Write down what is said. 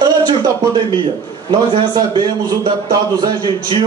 Antes da pandemia, nós recebemos o deputado Zé Gentil.